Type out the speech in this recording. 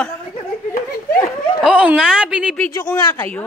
Oo nga, binibidyo ko nga kayo.